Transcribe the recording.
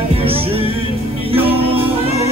Düşün yok.